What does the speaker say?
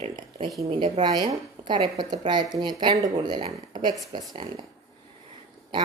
റഹീമിന്റെ പ്രായം കറപ്പത്തെ പ്രായത്തിനേക്കാൾ 2 കൂടുതലാണ്. അപ്പോൾ x + 2.